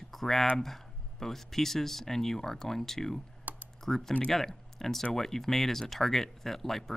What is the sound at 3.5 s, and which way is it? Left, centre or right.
Computer keyboard, right.